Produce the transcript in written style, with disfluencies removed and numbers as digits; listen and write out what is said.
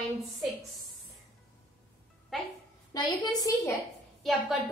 6, right? Now you can see here, ये आपका।